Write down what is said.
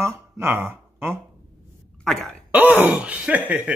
Nah. I got it. Oh, shit.